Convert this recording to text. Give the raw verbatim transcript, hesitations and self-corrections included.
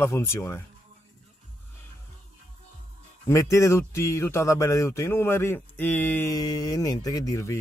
La funzione. Mettete tutti, tutta la tabella di tutti i numeri e niente che dirvi.